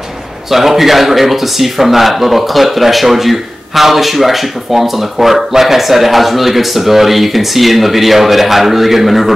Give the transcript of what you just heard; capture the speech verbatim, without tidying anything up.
So I hope you guys were able to see from that little clip that I showed you how the shoe actually performs on the court. Like I said, it has really good stability. You can see in the video that it had really good maneuverability.